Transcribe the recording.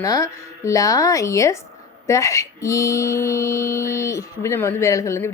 லா S தஹ் ஈ இப்படி நம்ம வந்து விரல்கள் வந்து.